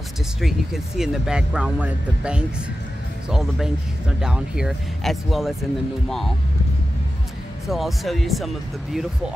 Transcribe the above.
The street, you can see in the background one of the banks. So all the banks are down here, as well as in the new mall. So I'll show you some of the beautiful